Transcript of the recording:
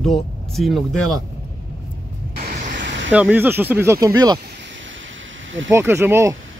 Do ciljnog dela. Evo mi, izašao sam iz automobila. Da vam pokažem ovo.